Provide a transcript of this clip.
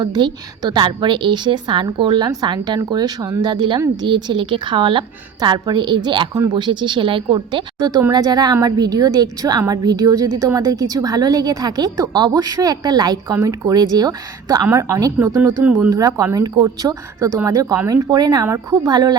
মধ্যেই। তো তারপরে এসে স্নান করলাম, স্নান টান করে সন্ধ্যা দিলাম, দিয়ে ছেলেকে খাওয়ালাম। তারপরে এই যে এখন বসেছি সেলাই করতে। তো তোমরা যারা আমার ভিডিও দেখছো, আমার ভিডিও যদি তোমাদের কিছু ভালো লেগে থাকে তো অবশ্যই একটা লাইক কমেন্ট করে যেও। তো আমার অনেক নতুন নতুন বন্ধুরা কমেন্ট করছো, তো তোমাদের কমেন্ট পড়ে না আমার খুব ভালো।